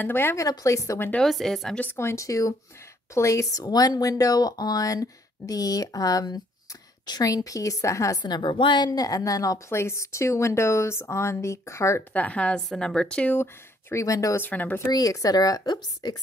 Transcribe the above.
And the way I'm going to place the windows is I'm just going to place one window on the train piece that has the number 1, and then I'll place two windows on the cart that has the number 2, 3 windows for number 3, etc. Oops, etc.